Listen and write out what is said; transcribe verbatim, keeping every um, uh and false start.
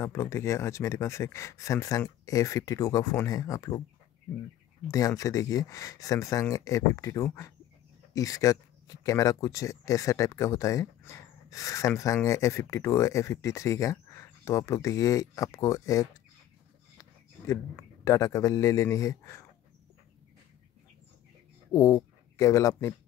आप लोग देखिए, आज मेरे पास एक सैमसंग A fifty to का फ़ोन है। आप लोग ध्यान से देखिए, सैमसंग A fifty to, इसका कैमरा कुछ ऐसा टाइप का होता है Samsung A fifty two A fifty three का। तो आप लोग देखिए, आपको एक डाटा केबल ले लेनी है। वो केबल अपनी।